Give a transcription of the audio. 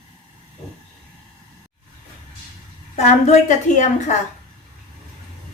ตามด้วยกระเทียมค่ะ